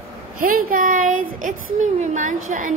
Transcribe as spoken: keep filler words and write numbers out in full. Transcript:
Hey guys, it's me Mimansha and